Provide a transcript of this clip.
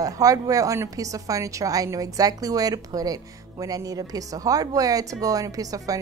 Hardware on a piece of furniture, I know exactly where to put it. When I need a piece of hardware to go on a piece of furniture,